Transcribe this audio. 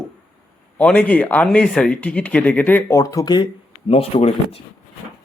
অনেকেই unnecessary ticket কেটে কেটে অর্থকে নষ্ট করে ফেলছে।